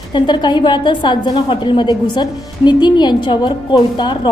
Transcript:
त्यानंतर काही वेळातच 7 जण हॉटेलमध्ये घुसत नितीन यांच्यावर कोयता,